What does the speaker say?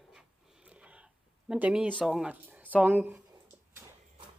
มันจะมีสอง